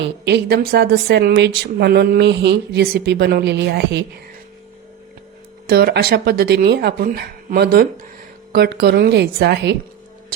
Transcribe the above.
एकदम साधं सँडविच म्हणून मी ही रेसिपी बनवलेली आहे. तर अशा पद्धतीने आपण मधून कट करून घ्यायचं आहे.